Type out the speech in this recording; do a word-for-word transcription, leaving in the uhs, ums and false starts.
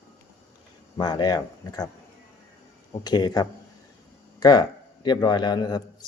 มาแล้วนะครับ โอเคครับ ก็เรียบร้อยแล้วนะครับ